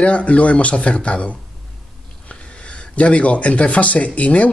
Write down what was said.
Lo hemos acertado. Ya digo, entre fase y neutro.